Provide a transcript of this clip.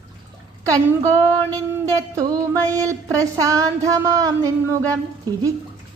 കൺകോണിന്റെ തൂമയിൽ പ്രശാന്തമാം നിൻമുഖം.